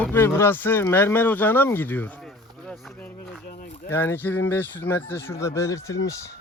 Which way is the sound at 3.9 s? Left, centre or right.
Centre.